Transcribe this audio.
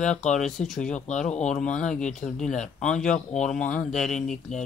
Ve karısı çocukları ormana götürdüler. Ancak ormanın derinliklerinde.